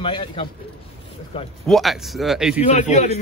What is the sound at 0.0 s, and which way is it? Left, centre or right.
Speech, left.